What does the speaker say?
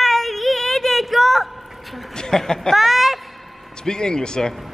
Speak English, sir.